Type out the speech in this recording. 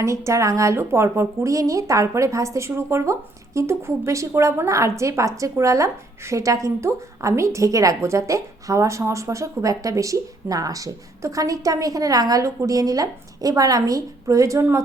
খানিকটা রাঙালু পরপর কুড়িয়ে নিয়ে তারপরে ভাজতে শুরু করব, কিন্তু খুব বেশি কোড়াবো না। আর যে পাত্রে কুড়ালাম সেটা কিন্তু আমি ঢেকে রাখবো যাতে হাওয়ার সংস্পর্শে খুব একটা বেশি না আসে। তো খানিকটা আমি এখানে রাঙালু কুড়িয়ে নিলাম। এবার আমি প্রয়োজন মতো।